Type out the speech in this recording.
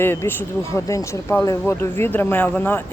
Більше 2 годин черпали воду відрами, а вона.